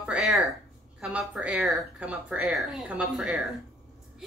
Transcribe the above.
For air. Come up for air. Come up for air. Come up for air.